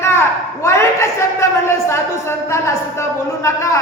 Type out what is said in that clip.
वाईट शब्द म्हणले साधू संताला सुद्धा बोलू नका.